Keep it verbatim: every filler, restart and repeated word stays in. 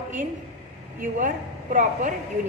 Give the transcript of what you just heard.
In your proper unit.